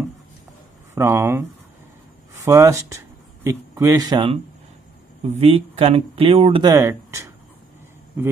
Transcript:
From first equation we conclude that.